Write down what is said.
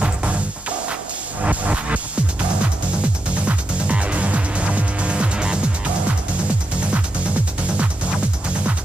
(no speech)